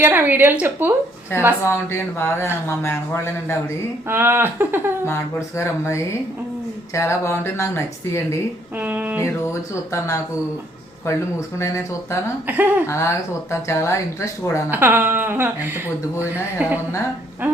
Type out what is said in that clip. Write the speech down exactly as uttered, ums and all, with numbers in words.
నా వీడియోలు చెప్పు. చాలా బాగుంటాయండి బాగా. మా మేనగోళ్ళేనండి ఆవిడ, ఆ. మా ఆడపడుచు గారు అమ్మాయి. చాలా బాగుంటుంది, నాకు నచ్చుతాయండి. నేను రోజు చూస్తాను, నాకు కళ్ళు మూసుకుంటేనే చూస్తాను, అలాగే చూస్తాను. చాలా ఇంట్రెస్ట్ కూడా నాకు. ఎంత పొద్దుపోయినా ఎలా ఉన్నా.